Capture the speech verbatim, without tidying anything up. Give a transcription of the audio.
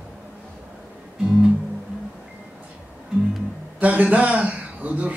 Тогда в душе.